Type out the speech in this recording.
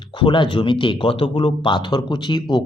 খোলা জমিতে কতগুলো পাথরকুচি ও।